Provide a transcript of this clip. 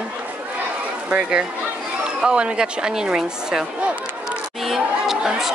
Burger. Oh, and we got you onion rings too.